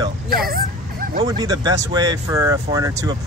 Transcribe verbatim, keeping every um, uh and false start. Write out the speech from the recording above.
Yes. What would be the best way for a foreigner to